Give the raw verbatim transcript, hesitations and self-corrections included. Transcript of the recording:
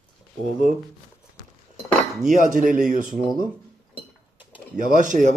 Oğlum. Niye aceleyle yiyorsun oğlum? Yavaş ye yavaş.